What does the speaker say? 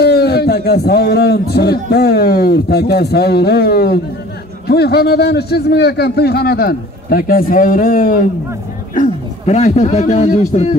Taka sovrin tushiribdir, taka sovrin. To'yxonadan 300 ming ekan, to'yxonadan. Taka sovrin. Traktor takani jo'shtiribdi.